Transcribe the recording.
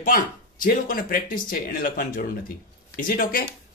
પણ જે લોકોને પ્રેક્ટિસ છે એને લખવાની જરૂર નથી. Is it okay?